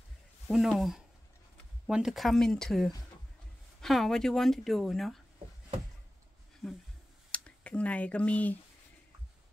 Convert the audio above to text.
Uno want to come into, huh? What you want to do เนาะข้างในก็มี